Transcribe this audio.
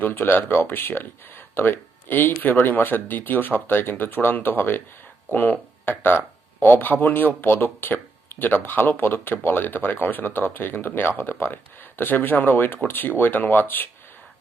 চলে আসবে অফিসিয়ালি। তবে এই ফেব্রুয়ারি মাসের দ্বিতীয় সপ্তাহে কিন্তু চূড়ান্তভাবে কোনো একটা অভাবনীয় পদক্ষেপ, যেটা ভালো পদক্ষেপ বলা যেতে পারে, কমিশনের তরফ থেকে কিন্তু নেওয়া হতে পারে। তো সে বিষয়ে আমরা ওয়েট করছি, wait and watch.